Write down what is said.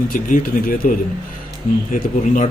ಇಂಚ ಗೀಟ್ ನಿಕ್ಲೆ ತೋಜುಂಡು. ಏತ್ ಪೊರ್ಲು.